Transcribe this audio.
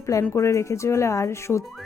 Plan করে রেখেছে বলে। আর সত্যি।